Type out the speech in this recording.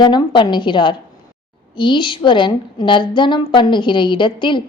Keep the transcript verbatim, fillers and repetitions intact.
நர்த்தனம் பண்ணுகிறார். ஈஸ்வரன் நர்த்தனம் பண்ணுகிற இடத்தில்.